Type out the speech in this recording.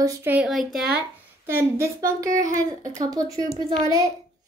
Straight like that. Then this bunker has a couple troopers on it.